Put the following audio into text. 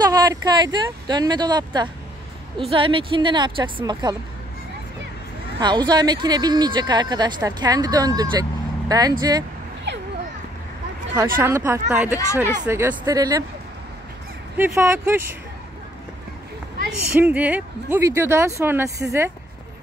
Da harikaydı. Dönme dolapta. Uzay mekiğinde ne yapacaksın bakalım? Ha, uzay mekiğine bilmeyecek arkadaşlar. Kendi döndürecek. Bence Tavşanlı Park'taydık. Şöyle size gösterelim. Hifa kuş. Şimdi bu videodan sonra size